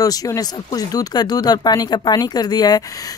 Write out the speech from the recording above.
पड़ोसियों ने सब कुछ दूध का दूध और पानी का पानी कर दिया है।